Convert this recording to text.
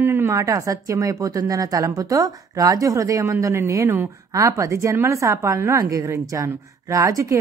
మాట అసత్యమైపోతుందన్న తలంపుతో రాజు హృదయమందున నేను ఆ 10 జన్మల శాపాలను అంగీకరించాను. రాజు.